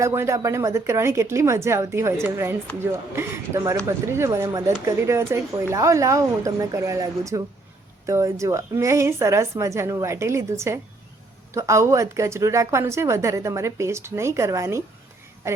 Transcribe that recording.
બાળકોને તો આપણને મદદ કરવાની કેટલી મજા આવતી હોય છે ફ્રેન્ડ્સ. જો, તો મારો ભત્રીજો મને મદદ કરી રહ્યો છે, કોઈ લાવો લાવો, હું તમને કરવા લાગુ છું. તો જુઓ, મેં અહીં સરસ મજાનું વાટી લીધું છે. તો આવું અધકચરું રાખવાનું છે, વધારે તમારે પેસ્ટ નહીં કરવાની. અને